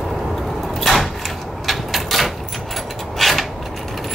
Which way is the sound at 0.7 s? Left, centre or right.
Centre.